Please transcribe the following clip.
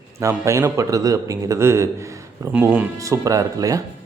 நாம் பயணப்படுறது அப்படிங்கிறது ரொம்பவும் சூப்பராக இருக்கு இல்லையா?